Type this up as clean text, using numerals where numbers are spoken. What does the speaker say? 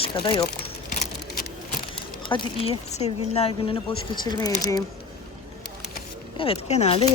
Başka da yok. Hadi iyi, sevgililer gününü boş geçirmeyeceğim. Evet, genelde.